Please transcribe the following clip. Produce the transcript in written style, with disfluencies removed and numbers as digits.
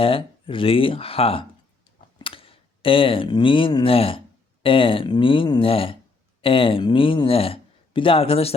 Feriha. Emine, Emine, Emine. Bir de arkadaşlar.